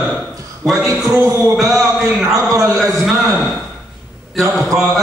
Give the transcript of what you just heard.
وذكره باق عبر الأزمان، يبقى.